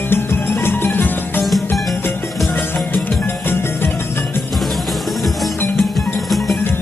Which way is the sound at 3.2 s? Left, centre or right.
Left.